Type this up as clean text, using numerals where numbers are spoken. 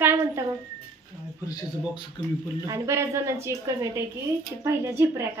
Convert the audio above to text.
काय म्हणता मग? काय फरशीचं बॉक्स कमी पडलं. आणि बऱ्याच जणांची एक कमेंट आहे की ते पहिल्या झिपऱ्या.